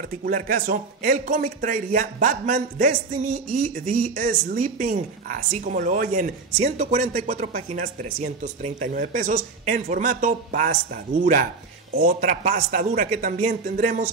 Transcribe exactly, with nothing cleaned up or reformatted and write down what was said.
Particular caso, el cómic traería Batman, Destiny y The Sleeping, así como lo oyen, ciento cuarenta y cuatro páginas, trescientos treinta y nueve pesos en formato pasta dura. Otra pasta dura que también tendremos.